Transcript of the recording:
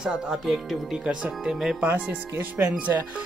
साथ आप ये एक्टिविटी कर सकते हैं। मेरे पास स्केच पेन्स है।